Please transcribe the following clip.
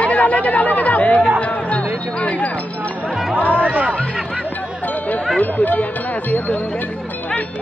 फूल कुचिया ना।